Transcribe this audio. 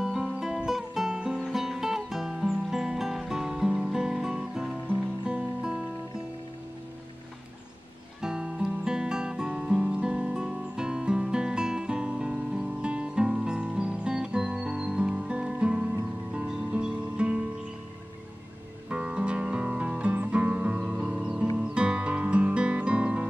(no speech)